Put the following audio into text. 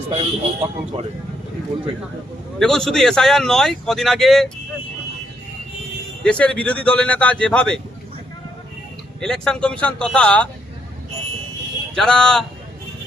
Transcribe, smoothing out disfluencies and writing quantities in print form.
করে, কি বলবেন? দেখুন, শুধু এসআইআর নয়, কদিন আগে দেশের বিরোধী দলের নেতা যেভাবে ইলেকশন কমিশন তথা যারা